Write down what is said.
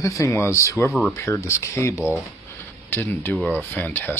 The other thing was, whoever repaired this cable didn't do a fantastic